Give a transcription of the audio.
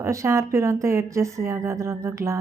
Sharp ಇರೋಂಥ edges ಯಾವುದಾದ್ರೂ ಒಂದು ಗ್ಲಾಸ್.